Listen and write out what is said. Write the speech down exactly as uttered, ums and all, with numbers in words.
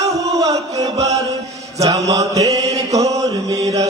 আকবার। জামাতের কর্মীরা।